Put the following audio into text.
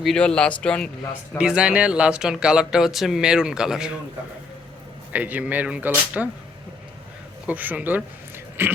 ভিডিওর last one ডিজাইনের last one কালারটা হচ্ছে maroon colour. Maroon colour. এই যে মেরুন কালারটা খুব সুন্দর।